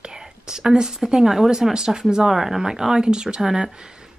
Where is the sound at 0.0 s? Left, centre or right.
Centre.